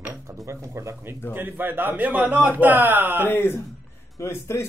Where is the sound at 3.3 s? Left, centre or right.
Left.